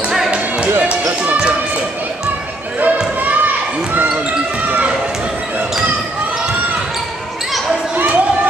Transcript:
Yeah, that's what I'm trying to say. We've known her to be some.